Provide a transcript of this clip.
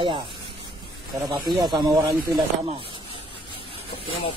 Cara Papia sama orang itu tidak sama. Kita mau.